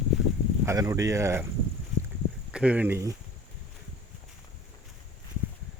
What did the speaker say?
அதனுடைய கேணி.